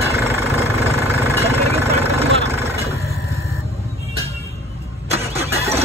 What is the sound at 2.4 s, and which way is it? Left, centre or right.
Vehicle, centre.